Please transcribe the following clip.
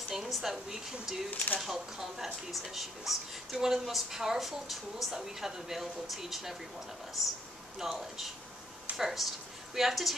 Things that we can do to help combat these issues through one of the most powerful tools that we have available to each and every one of us, knowledge. First, we have to take